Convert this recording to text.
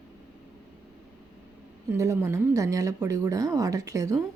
ఇందులో మనం ధనియాల పొడి కూడా వాడట్లేదు.